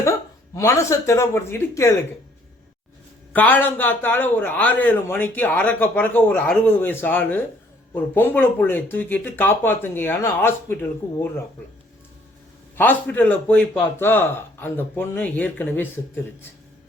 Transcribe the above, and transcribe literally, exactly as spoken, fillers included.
மனசை திடப்படுத்திக்கிட்டு கேளுங்க. காலங்காத்தால ஒரு ஆறு ஏழு மணிக்கு அறக்க பறக்க ஒரு அறுபது வயசு ஆள் ஒரு பொம்பளை பிள்ளைய தூக்கிட்டு காப்பாத்துங்கயான்னு ஹாஸ்பிட்டலுக்கு ஓடுறாப்புல. ஹாஸ்பிட்டலில் போய் பார்த்தா அந்த பொண்ணு ஏற்கனவே செத்துருச்சு.